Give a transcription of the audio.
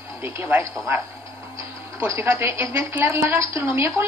¿De qué va esto, Mar? Pues fíjate, es mezclar la gastronomía con